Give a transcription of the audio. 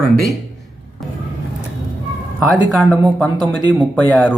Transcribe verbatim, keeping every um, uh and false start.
చూడండి, ఆది కాండము పంతొమ్మిది ముప్పై ఆరు.